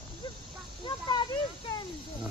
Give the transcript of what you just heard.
Yox, bəri.